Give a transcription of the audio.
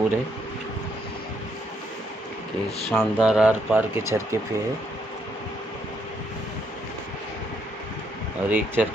है कि शानदार आर पार के चरखे पे है और एक चरखा।